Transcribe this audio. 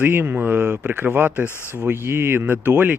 Цим прикривати свої недоліки.